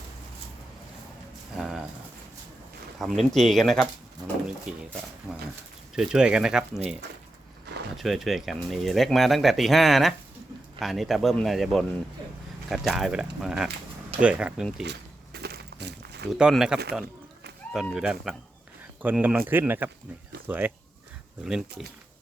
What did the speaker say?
ทำลิ้นจี่กันนะครับทำลิ้นจี่ก็มาช่วยๆกันนะครับ นี่ มาช่วยๆกันนี่เล็กมาตั้งแต่ตี 5นะ ป่านนี้ตาเบิ้มน่าจะบน กระจายไปแล้วมาหักช่วยหักลิ้นจี่ ดูต้นนะครับ ต้นอยู่ด้านหลัง คนกำลังขึ้นนะครับนี่สวย ดูลิ้นจี่